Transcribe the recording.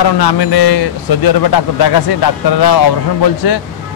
কারণে আমি সৌদি আরবে ডাক্তার দেখাচ্ছি, ডাক্তাররা অপারেশন বলছে।